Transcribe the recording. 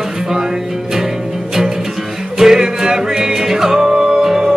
Finding ways with every hope.